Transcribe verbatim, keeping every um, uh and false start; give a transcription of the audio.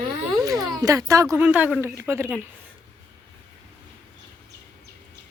దా, తాగు, ముందు తాగుండి, వెళ్ళిపోతారు కానీ.